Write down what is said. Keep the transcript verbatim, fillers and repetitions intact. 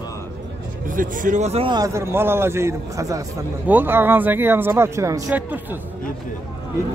Bizni tushirib olsang, hozir mol olajak edim Qozog'istondan. Bo'ldi, og'angizga yoningizga borib tushiramiz. Necha aytib turibsiz? Yetti.